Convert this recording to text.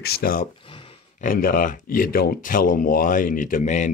Up, and you don't tell them why, and you demand